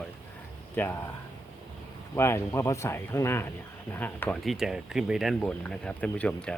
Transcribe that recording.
จะ ไหว้หลวงพ่อพระใสข้างหน้าเนี่ยนะฮะก่อนที่จะขึ้นไปด้านบนนะครับท่านผู้ชมจะ